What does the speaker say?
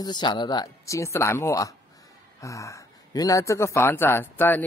是想到的金丝楠木啊，原来这个房子啊，在那。